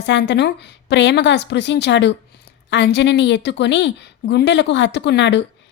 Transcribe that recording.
ప్రశాంతను ప్రేమగా స్పృశించాడు. అంజనిని ఎత్తుకొని గుండెలకు హత్తుకున్నాడు.